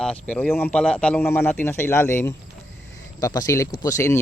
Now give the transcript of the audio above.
Pero yung talong naman natin nasa ilalim, papasilip ko po sa inyo.